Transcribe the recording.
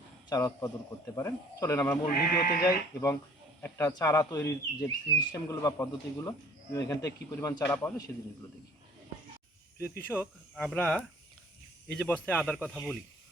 চারা উৎপাদন করতে পারেন। চলেন আমরা মূল ভিডিওতে যাই এবং একটা চারা তৈরির যে সিস্টেমগুলো বা পদ্ধতিগুলো এবং এখান থেকে কী পরিমাণ চারা পাওয়া যায় সেই জিনিসগুলো দেখি। প্রিয় কৃষক, আমরা এই যে বস্তায় আদার কথা বলি,